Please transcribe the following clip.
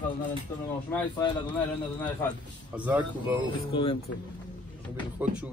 שמע ישראל אדוני אלוהינו אדוני אחד. חזק וברוך. תזכור. אנחנו בהלכות תשובה.